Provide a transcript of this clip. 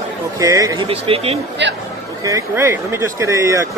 Okay, he be speaking? Yep. Okay, great. Let me just get a quick.